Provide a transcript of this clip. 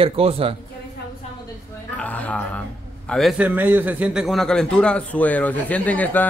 Cosa. Es que a veces abusamos del suero. Ajá. A veces medio se sienten con una calentura, suero. Se sienten que están.